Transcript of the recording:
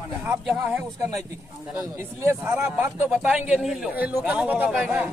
आप जहाँ है उसका नजदीक है, इसलिए सारा बात तो बताएंगे नहीं लोग। लोकल बता पाएंगे।